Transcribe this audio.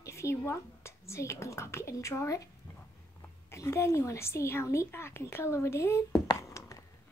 If you want, so you can copy it and draw it. And then you want to see how neat I can colour it in.